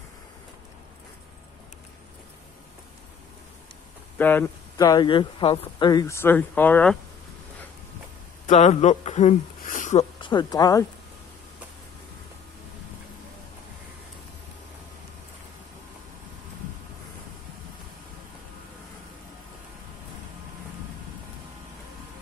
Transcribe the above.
Then there you have Easy Hire. They're looking shut today.